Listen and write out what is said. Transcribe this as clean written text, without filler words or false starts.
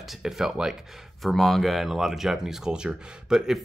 It felt like for manga and a lot of Japanese culture. But if